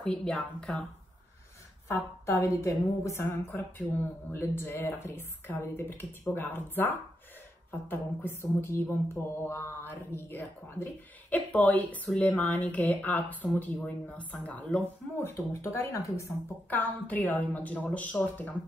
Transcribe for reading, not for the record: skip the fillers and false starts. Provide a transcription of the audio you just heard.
Qui bianca, fatta, vedete, questa è ancora più leggera, fresca, vedete, perché è tipo garza, fatta con questo motivo un po' a righe, a quadri, e poi sulle maniche ha questo motivo in sangallo, molto molto carina, anche questa un po' country, la immagino con lo short.